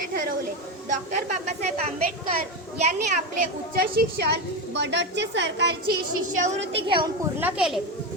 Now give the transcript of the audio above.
ठरवले. डॉक्टर बाबासाहेब आंबेडकर यांनी आपले उच्च शिक्षण बडोदचे सरकारची शिष्यवृत्ती घेऊन पूर्ण केले.